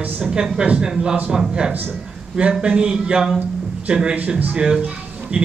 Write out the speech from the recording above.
Second question and last one perhaps. We have many young generations here,